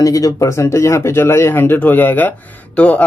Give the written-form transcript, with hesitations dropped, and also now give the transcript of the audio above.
यानी कि जो परसेंटेज यहाँ पे चला है ये 100 हो जाएगा। तो।